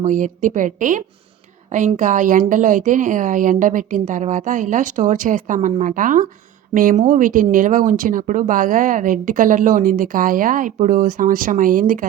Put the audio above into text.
ఎత్తి పెట్టి ఇంకా ఎండలో అయితే ఎండబెట్టిన తర్వాత ఇలా స్టోర్ చేస్తామన్నమాట. మేము వీటిని నిల్వ ఉంచినప్పుడు బాగా రెడ్ కలర్లో ఉన్నింది కాయ. ఇప్పుడు సంవత్సరం అయ్యింది.